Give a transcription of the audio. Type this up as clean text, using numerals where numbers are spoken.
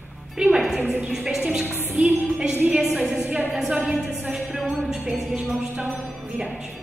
Primeiro temos aqui os pés, temos que seguir as direções, as orientações para onde os pés e as mãos estão virados.